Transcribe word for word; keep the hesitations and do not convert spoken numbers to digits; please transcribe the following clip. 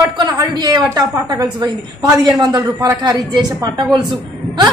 పట్టుకొని ఆడు చేయబట్టి ఆ పట్టగొలుసు పోయింది. పదిహేను వందల రూపాయల ఖరీదు చేసే పట్టగొలుసు.